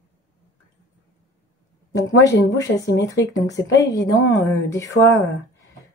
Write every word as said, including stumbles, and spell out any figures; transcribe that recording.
Donc moi j'ai une bouche asymétrique, donc c'est pas évident euh, des fois euh,